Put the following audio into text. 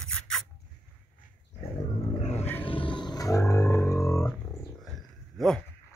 No.